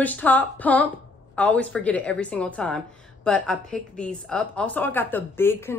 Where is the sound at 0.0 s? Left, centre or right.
Centre.